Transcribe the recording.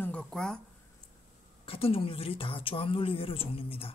것과 같은 종류들이 다 조합 논리 회로 종류입니다.